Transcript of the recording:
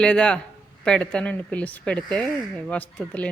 లేదా పెడతానండి, పిలిచి పెడితే వస్తుంది.